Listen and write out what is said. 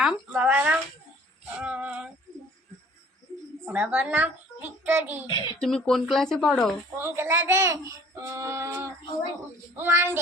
বাবার নাম বিক্টরি। তুমি কোন ক্লাসে পড়ো? কোন ক্লাসে? ওয়ান।